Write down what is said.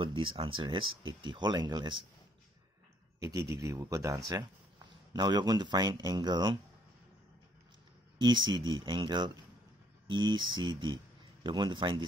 This answer is 80, whole angle is 80 degree. We got the answer. Now you're going to find angle ECD, angle ECD. You're going to find this.